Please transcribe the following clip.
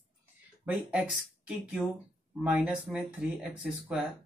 भाई x की cube minus में 3x square.